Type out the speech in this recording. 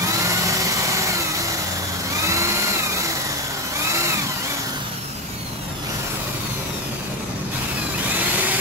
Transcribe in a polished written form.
(no speech)